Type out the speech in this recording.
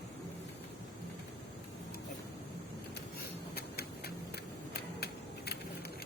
(no speech)